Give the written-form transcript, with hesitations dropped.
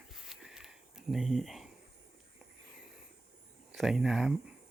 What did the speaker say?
นี่ ใส่น้ำ